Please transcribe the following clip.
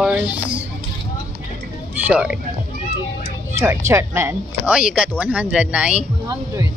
Short. Short, short man. Oh, you got 100 na eh. 100.